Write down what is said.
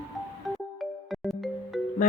มา